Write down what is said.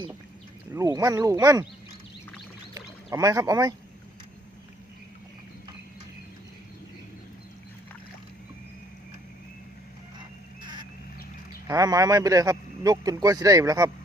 ลูกมัน ลูกมัน เอาไหมครับ เอาไหม หาหมายใหม่ไปเลยครับ ยกจนกว่าสิได้แล้วครับ